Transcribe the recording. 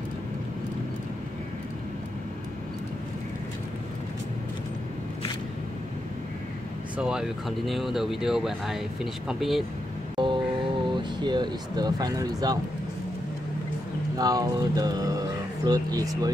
So I will continue the video when I finish pumping it. So here is the final result. Now the fluid is very